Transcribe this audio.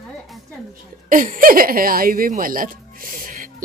አይቤም አላት።